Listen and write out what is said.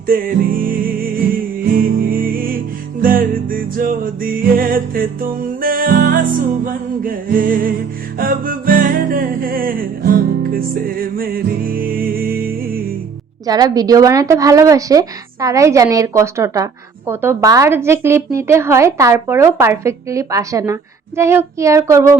तेरी दर्द जो दिए थे तुमने आंसू बन गए, अब बह रहे आंख से मेरी। যারা ভিডিও বানাতে ভালোবাসে তারাই জানে এর কষ্টটা, কতবার যে ক্লিপ নিতে হয়, তারপরেও পারফেক্ট ক্লিপ আসে না। যাই হোক, কী আর করবো।